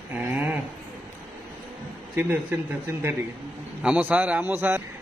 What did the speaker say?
ଚିହ୍ନ, ଚିହ୍ନିଥା, ଚିହ୍ନିଥା ଟିକେ। ଆମ ସାର୍, ଆମ ସାର୍।